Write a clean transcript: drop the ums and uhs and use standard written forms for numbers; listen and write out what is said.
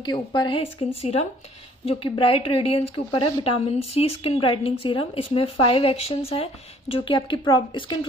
के ऊपर है स्किन सीरम, जो कि ब्राइट रेडियंस के ऊपर है, vitamin C skin brightening serum. इसमें 5 एक्शंस हैं जो कि आपकी स्किन।